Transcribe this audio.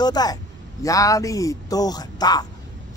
贷压力都很大。